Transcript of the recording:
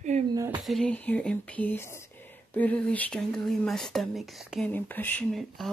I am not sitting here in peace, brutally strangling my stomach skin and pushing it out.